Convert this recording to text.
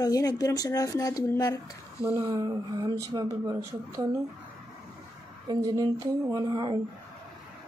هنا كبيرة مش هنعرف نعدي بالمركب. ما أنا همشي بقى بالباراشوت أنا. انزل انت وأنا هعوم.